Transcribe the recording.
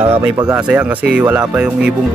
May pag-asa yan kasi wala pa yung ibong.